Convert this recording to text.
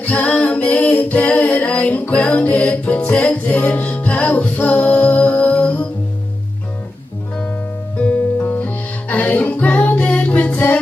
Karmic debt. I am grounded, protected, powerful. I am grounded, protected.